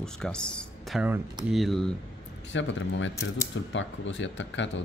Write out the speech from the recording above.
Puskas, Tyron Hill. Chissà, potremmo mettere tutto il pacco così attaccato.